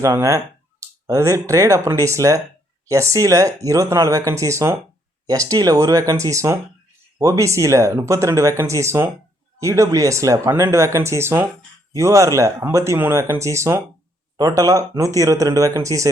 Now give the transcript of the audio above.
இருக்காங்க. அதாவது ட்ரேட் அப்ரண்டிஸில் எஸ்சியில் 24 வேக்கன்சிஸும், எஸ்டியில் ஒரு வேக்கன்சிஸும், ஓபிசியில் 32 வேக்கன்சிஸும், இடபிள்யூஎஸில் 12 வேக்கன்சிஸும், யூஆரில் 53 வேக்கன்சிஸும், டோட்டலாக 122 வேக்கன்சிஸ்.